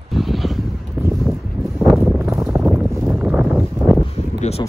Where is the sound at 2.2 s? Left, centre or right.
Centre.